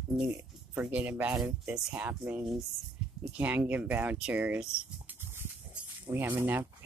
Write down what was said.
Forget about if this happens. You can give vouchers. We have enough.